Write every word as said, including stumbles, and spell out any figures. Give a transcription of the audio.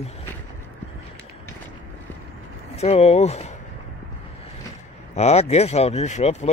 So, I guess I'll just upload.